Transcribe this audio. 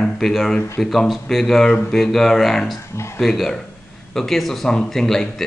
Bigger, it becomes bigger, bigger and bigger. Okay, so something like this.